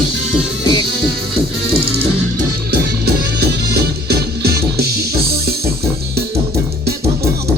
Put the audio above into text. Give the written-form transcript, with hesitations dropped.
เอก คิดว่าตัวเองเป็นคนตลกแต่พอมอง